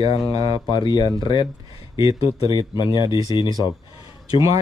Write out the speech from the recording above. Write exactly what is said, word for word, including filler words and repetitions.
Yang uh, varian red itu treatmentnya di sini sob. Cuma.